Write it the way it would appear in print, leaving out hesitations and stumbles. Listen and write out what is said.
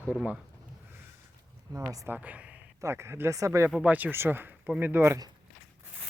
Хурма. Ну ось так. Так, для себе я побачив, що помідор.